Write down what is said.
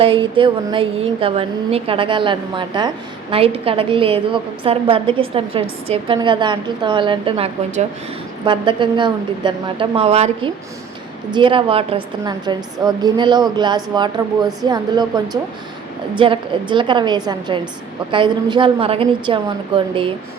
అయితే ఉన్నాయి, ఇంకా అవన్నీ కడగాలన్నమాట. నైట్ కడగలేదు. ఒక్కొక్కసారి బద్దకిస్తాను ఫ్రెండ్స్, చెప్పాను కదా అంట్లు తోమాలంటే నాకు కొంచెం బద్ధకంగా ఉండిద్ది అనమాట. మా వారికి జీరా వాటర్ ఇస్తున్నాను ఫ్రెండ్స్. ఒక గిన్నెలో ఒక గ్లాస్ వాటర్ పోసి అందులో కొంచెం జీలకర్ర వేసాను ఫ్రెండ్స్. ఒక 5 నిమిషాలు మరగనిచ్చామనుకోండి.